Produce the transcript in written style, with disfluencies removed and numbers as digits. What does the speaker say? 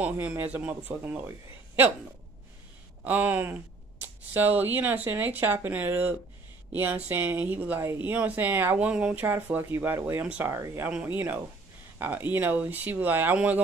Want him as a motherfucking lawyer. Hell no. So, you know what I'm saying? They chopping it up. You know what I'm saying? He was like, you know what I'm saying? I wasn't gonna try to fuck you, by the way. I'm sorry. I want, you know, she was like, I wasn't.